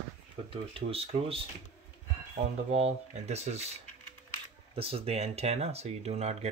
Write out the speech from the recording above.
Put those two screws on the wall, and this is the antenna, so you do not get